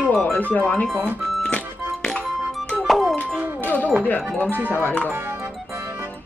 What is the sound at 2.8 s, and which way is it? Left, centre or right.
Music, centre.